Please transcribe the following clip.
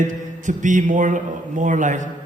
To be more like.